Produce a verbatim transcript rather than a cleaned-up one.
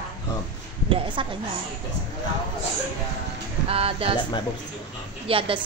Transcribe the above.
Home. Để sách ở nhà. Uh, the I left my books. Yeah, the.